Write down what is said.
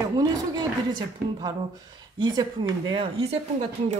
오늘 소개해드릴 제품은 바로 이 제품인데요. 이 제품 같은 경우